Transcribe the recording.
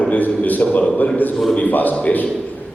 Release in December, well, it is going to be fast paced.